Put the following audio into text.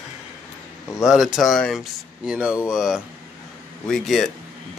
A lot of times, you know, we get